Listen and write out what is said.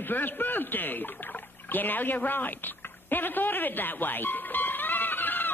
First birthday. You know, you're right. Never thought of it that way.